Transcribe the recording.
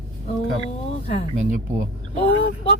โอ้ ครับ ค่ะ แม่นอยู่ปู่ โอ้บ่